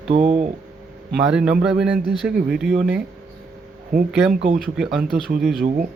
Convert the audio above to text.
તો મારી નમ્ર વિનંતી છે કે વિડીયોને હું કેમ કહું છું કે અંત સુધી જુઓ.